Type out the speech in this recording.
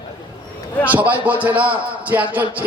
সবাই বলছে না যে একজন।